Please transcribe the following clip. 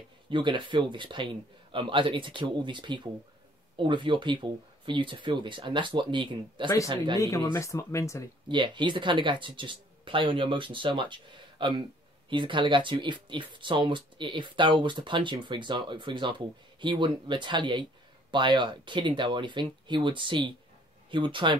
You're going to feel this pain. I don't need to kill all these people, all of your people, for you to feel this. And that's what Negan. That's the kind of guy Basically, Negan messed him up mentally. Yeah, he's the kind of guy to just play on your emotions so much. He's the kind of guy to, if Daryl was to punch him, for example, he wouldn't retaliate by killing Daryl or anything. He would try and